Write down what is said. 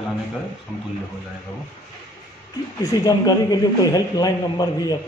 लाने का समतुल्य हो जाएगा वो। किसी जानकारी के लिए कोई हेल्पलाइन नंबर भी आप?